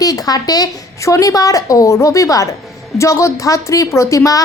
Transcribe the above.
ঘাটে শনিবার ও রবিবার জগদ্ধাত্রী প্রতিমা।